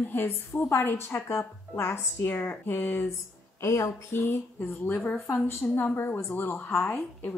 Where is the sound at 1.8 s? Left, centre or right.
Left.